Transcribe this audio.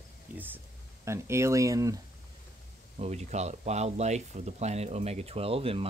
He's an alien, what would you call it, wildlife of the planet Omega 12 in